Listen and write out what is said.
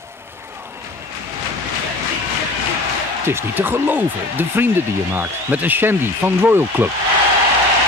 Het is niet te geloven, de vrienden die je maakt met een shandy van Royal Club.